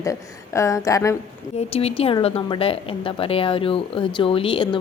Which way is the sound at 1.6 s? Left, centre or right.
Left.